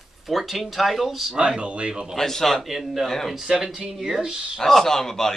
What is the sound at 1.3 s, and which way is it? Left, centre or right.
Speech, right.